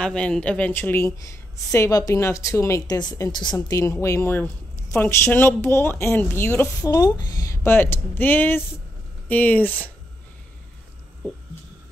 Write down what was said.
And eventually save up enough to make this into something way more functionable and beautiful. But this is